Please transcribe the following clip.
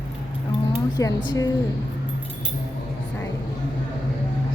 อ๋อ เขียนชื่อ ใส่